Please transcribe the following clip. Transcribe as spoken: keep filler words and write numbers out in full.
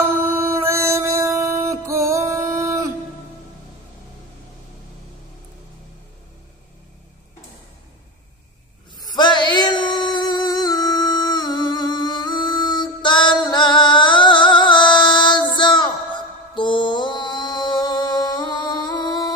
الأمر منكم، فإن تنازعتم.